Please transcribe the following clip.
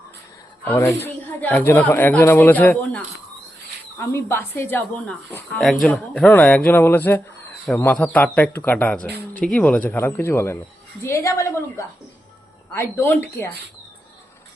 আবার একজনা বলেছে না, আমি বাসে যাব না। একজন, শোনো না, একজনা বলেছে মাথার তারটা একটু কাটা আছে। ঠিকই বলেছে, খারাপ কিছু বলেনি। যে যা বলে বলুক গা, I don't care.